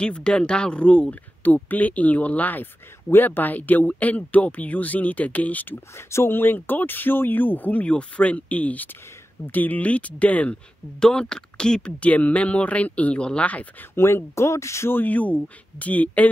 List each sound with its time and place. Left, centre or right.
0.0 s speech: centre
5.9 s speech: left
11.0 s speech: centre
13.9 s speech: left
14.9 s speech: left